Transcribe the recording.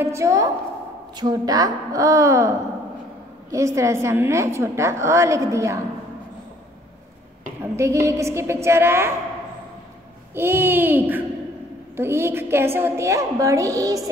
बच्चों? छोटा अ। इस तरह से हमने छोटा अ लिख दिया। अब देखिए ये किसकी पिक्चर है? ईख। तो ईख कैसे होती है? बड़ी ई से।